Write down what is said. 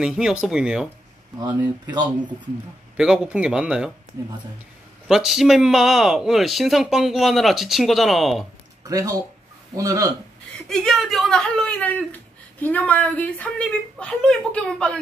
힘이 없어 보이네요. 아, 네, 배가 너무 고픕니다. 배가 고픈 게 맞나요? 네, 맞아요. 구라치지 마 임마. 오늘 신상빵 구하느라 지친 거잖아. 그래서 오늘은 이게 어디 오늘 할로윈을 기념하여 여기 삼립이 할로윈 포켓몬 빵을.